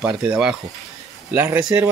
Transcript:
Parte de abajo. Las reservas.